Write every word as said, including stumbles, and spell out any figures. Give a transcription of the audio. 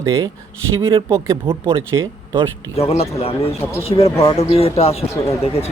শিবিরের পক্ষে ভোট পড়েছে দশটি। জগন্নাথ হলে আমি ছাত্র শিবিরের ভরাডুবি এটা আসে দেখেছি।